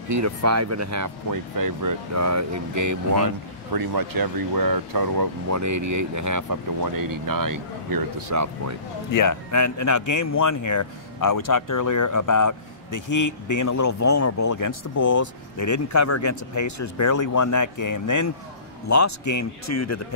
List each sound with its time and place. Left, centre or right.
0.1 s speech: right
9.1 s speech: left